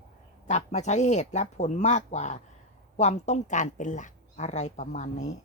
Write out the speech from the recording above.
กลับมาใช้เหตุและผลมากกว่า ความต้องการเป็นหลักอะไรประมาณนี้